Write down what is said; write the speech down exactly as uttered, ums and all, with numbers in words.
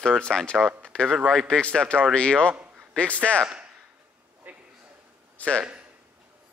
Third sign, tell her to pivot right, big step, tell her to heel. Big step. Sit.